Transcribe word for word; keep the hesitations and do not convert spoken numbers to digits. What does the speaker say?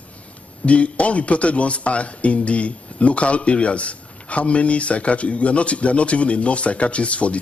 The unreported ones are in the local areas. How many psychiatrists? We are not, there are not even enough psychiatrists for the